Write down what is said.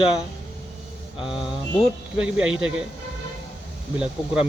বহুত কিবা কিবি আহি থাকে এইবিলাক প্ৰগ্ৰাম।